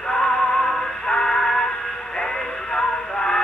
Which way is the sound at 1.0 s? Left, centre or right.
Centre.